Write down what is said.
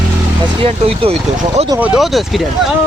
Accident হইতো হইতো, ও তো অ্যাক্সিডেন্ট।